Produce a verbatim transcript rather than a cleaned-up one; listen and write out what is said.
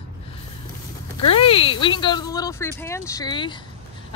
Great, we can go to the Little Free Pantry.